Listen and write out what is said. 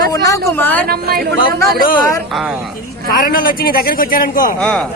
ఉన్నావు కుమార్, ఇప్పుడు ఉన్నావు కుమార్. ఫారెన్ వాళ్ళు వచ్చి నీ దగ్గరికి వచ్చారనుకో.